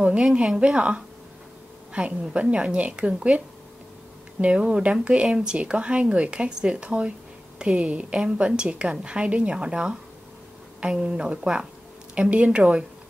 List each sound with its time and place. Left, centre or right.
0.0 s a woman's voice: right